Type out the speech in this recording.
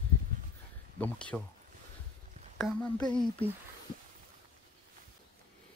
너무 귀여워. 까만 baby.